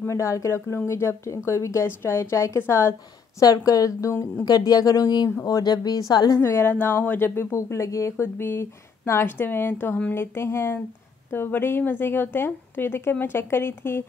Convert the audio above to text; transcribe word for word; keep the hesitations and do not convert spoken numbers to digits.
में डाल के रख लूँगी। जब कोई भी गेस्ट आए चाय के साथ सर्व कर दूँ कर दिया करूँगी। और जब भी सालन वगैरह ना हो, जब भी भूख लगे खुद भी नाश्ते में तो हम लेते हैं, तो बड़े ही मज़े के होते हैं। तो ये देखिए मैं चेक करी थी।